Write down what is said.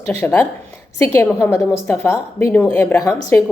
Treasurer CK Muhammad Mustafa, Binu Abraham, Sreekumar.